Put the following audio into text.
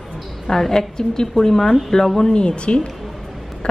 আর এক চিমটি পরিমাণ লবণ নিয়েছি।